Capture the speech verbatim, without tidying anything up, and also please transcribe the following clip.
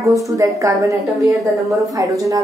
Goes to that carbon atom where the number of hydrogen are.